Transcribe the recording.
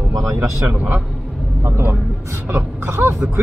まだいらっしゃるのかな。あとは、過半数。